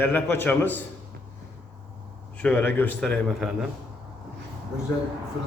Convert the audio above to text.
Kelle paçamız. Şöyle göstereyim efendim. Özel fırın.